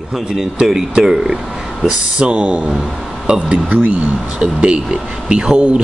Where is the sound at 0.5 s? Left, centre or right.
Centre.